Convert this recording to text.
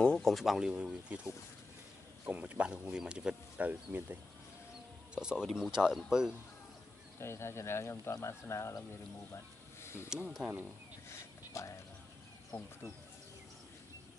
កុំច្បាស់លើ YouTube កុំច្បាស់លើវាមួយជីវិតទៅមានទេសក់សក់វា remove ចោលអំពើ តែថា channel ខ្ញុំមិនទាន់បានស្នើឥឡូវវា remove បាត់ ហ្នឹងថាហ្នឹង ប៉ែពងផ្ទុះ។